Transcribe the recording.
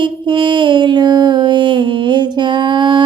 কে লয়ে যায়।